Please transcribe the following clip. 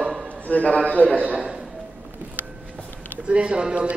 通過待ちをいたします。普通電車の気をつけ。